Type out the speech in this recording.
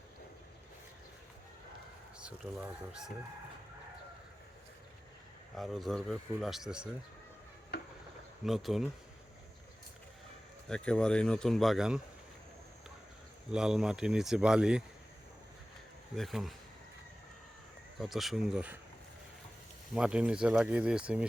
ছোট লাউ ধরছে, আরও ধরবে, ফুল আসতেছে। নতুন, একেবারেই নতুন বাগান। লাল মাটি, নিচে বালি। দেখুন কত সুন্দর মাটির নিচে লাগিয়ে দিয়েছে।